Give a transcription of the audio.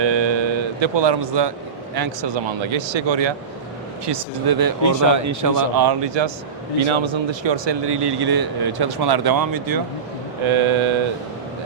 Depolarımız da en kısa zamanda geçecek oraya. Ki sizi de orada inşallah ağırlayacağız. Binamızın dış görselleriyle ilgili çalışmalar devam ediyor.